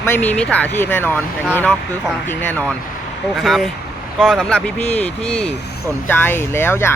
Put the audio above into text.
ไม่มีมิจฉาชีพแน่นอนอย่างนี้เนาะคือของจริงแน่นอน โอเค นะครับ ก็สำหรับพี่ๆที่สนใจแล้วอยาก